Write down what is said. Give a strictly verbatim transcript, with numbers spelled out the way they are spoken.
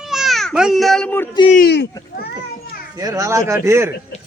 मंगल मूर्ती. ढेर झाला का ढेर.